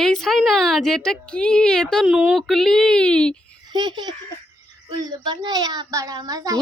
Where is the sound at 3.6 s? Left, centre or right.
Right.